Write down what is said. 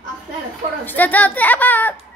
Šta to treba?